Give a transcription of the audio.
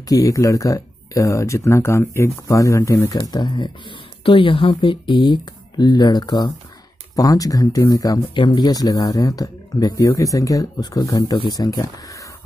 कि एक लड़का जितना काम एक 5 घंटे में करता है, तो यहाँ पे एक लड़का 5 घंटे में काम, MDH लगा रहे हैं, तो व्यक्तियों की संख्या उसको घंटों की संख्या।